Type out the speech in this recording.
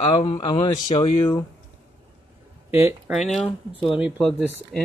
I'm gonna show you it right now. So let me plug this in.